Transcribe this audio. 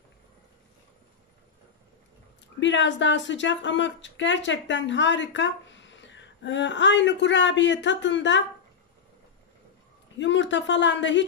Biraz daha sıcak ama gerçekten harika. Aynı kurabiye tadında, yumurta falan da hiç.